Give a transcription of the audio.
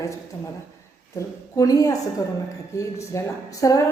होतं मला. तर कोणीही असं करू नका की दुसऱ्याला सरळ.